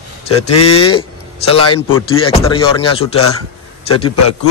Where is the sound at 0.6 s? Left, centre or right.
Centre.